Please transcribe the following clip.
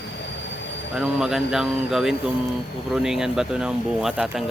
Anong magandang gawin kung pupruningan ba to ng bunga, tatanggal.